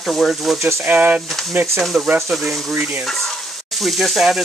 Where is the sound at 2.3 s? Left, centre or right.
Centre.